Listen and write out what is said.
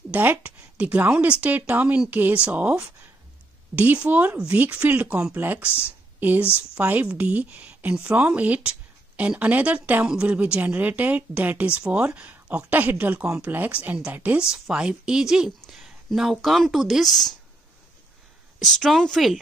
That the ground state term in case of D4 weak field complex is 5D, and from it and another term will be generated, that is for octahedral complex, and that is 5EG. Now come to this strong field.